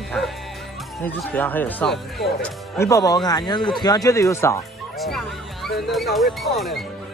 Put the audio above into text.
你看，那只腿上还有伤，你抱抱我看，你看这个腿上绝对有伤。那会烫的。